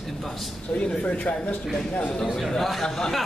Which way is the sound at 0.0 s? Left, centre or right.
Centre.